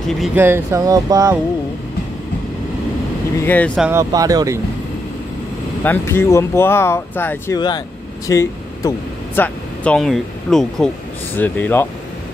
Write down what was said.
TPK 32855，TPK 32860，蓝皮文博号在七堵站七堵站终于入库驶离了。